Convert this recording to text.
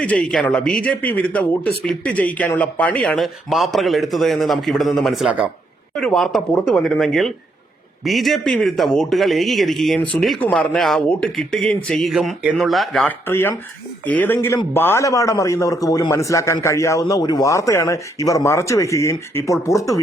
ചെയ്യിക്കാനുള്ള, BJP വിരുദ്ധ vote split ചെയ്യിക്കാനുള്ള പണിയാണ് മാപ്രകൾ എടുത്തത് എന്ന് നമുക്ക് ഇവിടെ നിന്ന് മനസ്സിലാക്കാം. ഒരു വാർത്ത പുറത്തു വന്നിരുന്നെങ്കിൽ BJP വിരുദ്ധ വോട്ടുകൾ ഏകീകരിക്കുകയും സുനിൽ കുമാറിന് ആ വോട്ട് കിട്ടുകയും ചെയ്യുക എന്നുള്ള രാഷ്ട്രീയം ഏതെങ്കിലും ബാലപാഠം അറിയുന്നവർക്ക് പോലും മനസ്സിലാക്കാൻ കഴിയാവുന്ന ഒരു വാർത്തയാണ് ഇവർ മറച്ചു വെക്കുകയും ഇപ്പോൾ പുറത്തു.